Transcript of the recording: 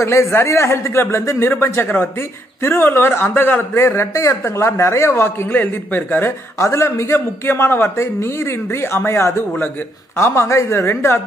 Jareera health கிளப்ல இருந்து நிருபன் சக்கரவர்த்தி. திருவள்ளுவர் அந்த காலத்திலே இரட்டை அர்த்தங்களா நிறைய வாக்கியங்களை எழுதிட்டு போயிருக்காரு. அதுல மிக முக்கியமான வார்த்தை நீரின்றி அமையாது உலகு. ஆமாங்க, இது ரெண்டு.